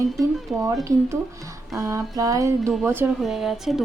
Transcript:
অনেকদিন পর কিন্তু প্রায় 2 বছর হয়ে গেছে।